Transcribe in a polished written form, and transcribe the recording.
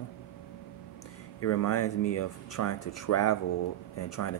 It reminds me of trying to travel and trying to